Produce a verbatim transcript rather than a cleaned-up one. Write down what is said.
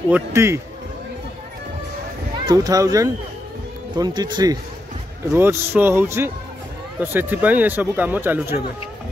O T two thousand twenty three rose show ହେଉଛି, ତ ସେଥିପାଇଁ ଏସବୁ କାମ ଚାଲୁଛି ଏବେ।